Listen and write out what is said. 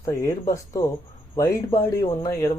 air బస్తో wide body ఉన్న